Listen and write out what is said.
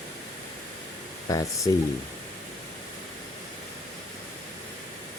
84